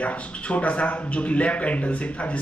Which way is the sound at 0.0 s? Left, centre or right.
Left.